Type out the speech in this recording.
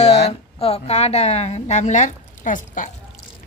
ஓ, காடா டம்ளர் ரஸ்கா.